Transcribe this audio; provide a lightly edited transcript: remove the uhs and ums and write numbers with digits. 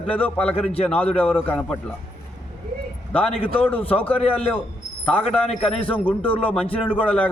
లేదు, పలకరించే నాదుడు ఎవరో కనపట్ల. దానికి తోడు సౌకర్యాలు లేవు. తాగడానికి కనీసం గుంటూరులో మంచినీళ్ళు కూడా లేక.